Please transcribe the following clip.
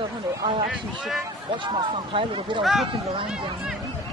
I actually should watch my son play a little bit. I was helping Lorraine down there.